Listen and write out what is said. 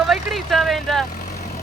Mae Greta fynd.